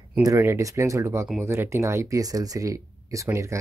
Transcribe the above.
இதனுடைய டிஸ்பிளேன்னு சொல்லிட்டு பார்க்கும்போது retina IPS LCD use பண்ணியிருக்காங்க.